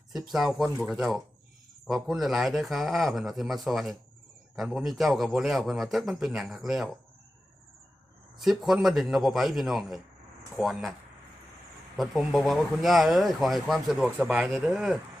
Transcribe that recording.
10-20 คนพวกเจ้า ขอบคุณหลายๆเด้อค่ะเพิ่นว่าที่มาซอย กันบ่มีเจ้าก็บ่แล้วเพิ่นว่าจักมันเป็นหยังหักแล้ว10 คนมาดึงก็บ่ไปพี่น้องเอ้ยขอนนะ บัดผมบอกว่าโอ้ยคุณย่าเอ้ยขอให้ความสะดวกสบายเด้อ